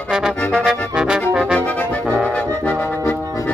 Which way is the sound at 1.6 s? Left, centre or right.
Left.